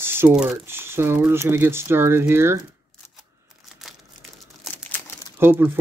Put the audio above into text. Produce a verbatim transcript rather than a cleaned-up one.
Sort. So we're just gonna get started here. Hoping for